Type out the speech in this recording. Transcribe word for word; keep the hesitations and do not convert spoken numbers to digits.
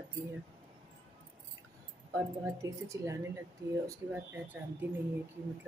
है और बहुत तेज़ से चिल्लाने लगती है। उसके बाद पहचानती नहीं है कि मतलब।